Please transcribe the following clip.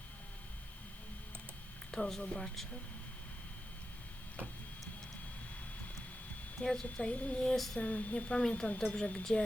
To zobaczę. Ja tutaj nie jestem, nie pamiętam dobrze, gdzie.